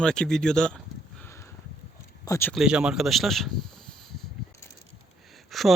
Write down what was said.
Sonraki videoda açıklayacağım arkadaşlar. Şu